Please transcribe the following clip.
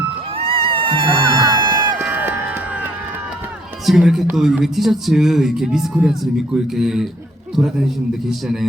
감사합니다. 지금 이렇게 또 이거 티셔츠 이렇게 미스 코리아처럼 입고 이렇게 돌아다니시는 분들 계시잖아요.